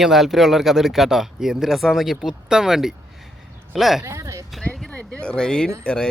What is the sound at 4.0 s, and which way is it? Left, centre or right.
Speech, right.